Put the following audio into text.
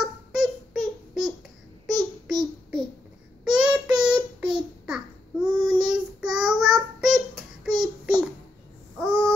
Beep, beep, beep, beep, beep, beep, beep, beep, beep. Balloons go up, beep, beep, beep.